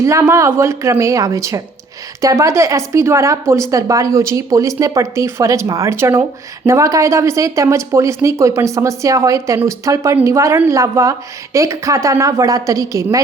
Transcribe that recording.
જિલ્લામાં અવ્વલ ક્રમે આવે છે. ત્યારબાદ એસપી દ્વારા પોલીસ દરબાર યોજી પોલીસને પડતી ફરજમાં અડચણો, નવા કાયદા વિશે તેમજ પોલીસની કોઈપણ સમસ્યા હોય તેનું સ્થળ પર નિવારણ લાવવા એક ખાતાના વડા તરીકે.